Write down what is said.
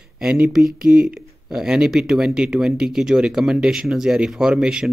NEP 2020 की जो recommendation या रिफॉर्मेशन।